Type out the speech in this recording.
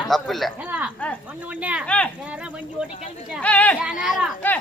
தப்பு இல்ல. ஏங்க, ஒண்ணு ஒண்ணு நேரா வண்டி ஓட்டி கிளம்பிட்டேன். ஏன் நேரம்?